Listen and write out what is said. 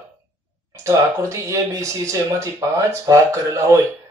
તો આકૃતિ ABC છે, એમાંથી 5 ભાગ કરેલા હોય.